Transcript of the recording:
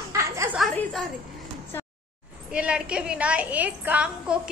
अच्छा sorry sorry. ये लड़के भी ना एक काम को।